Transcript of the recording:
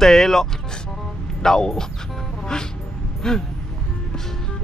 Tê lọ. Đau.